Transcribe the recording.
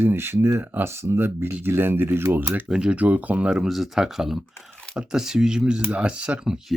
Sizin için de aslında bilgilendirici olacak. Önce Joy-Con'larımızı takalım. Hatta switch'imizi de açsak mı ki?